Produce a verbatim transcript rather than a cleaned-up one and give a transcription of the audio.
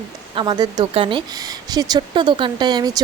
আমাদের দোকানে। সেই ছোট্ট দোকানটায় আমি।